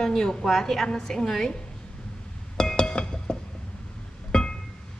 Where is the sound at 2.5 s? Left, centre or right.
Left.